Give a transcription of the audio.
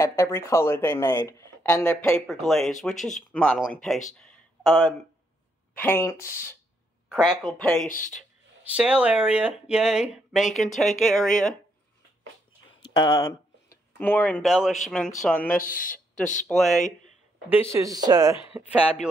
Every color they made. And their paper glaze, which is modeling paste. Paints, crackle paste, sale area, yay, make and take area. More embellishments on this display. This is fabulous.